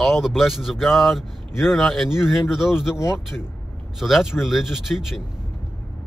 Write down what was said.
All the blessings of God. You're not, and you hinder those that want to. So that's religious teaching.